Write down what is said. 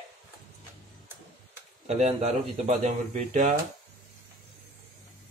Kalian taruh di tempat yang berbeda.